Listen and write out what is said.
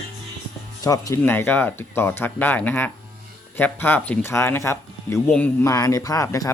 ชอบชิ้นไหนก็ติดต่อทักได้นะฮะ แคปภาพสินค้านะครับ หรือวงมาในภาพนะครับ